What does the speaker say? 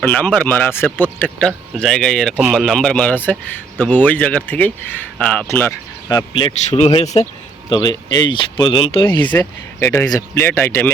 Number মারা আছে, প্রত্যেকটা জায়গায় এরকম নাম্বার মারা আছে। তবে ওই জায়গার থেকেই আপনার প্লেট শুরু হয়েছে। তবে এই পর্যন্ত হয়েছে, এটা হয়েছে প্লেট আইটেমে।